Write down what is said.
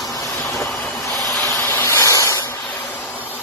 (no speech)